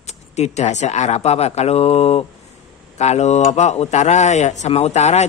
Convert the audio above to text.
Tidak searah apa-apa. Kalau apa utara ya sama utara.